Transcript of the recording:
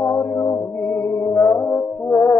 luminătoare.